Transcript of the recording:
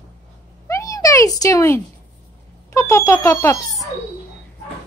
What are you guys doing? Pup, pup, pup, pup, pups.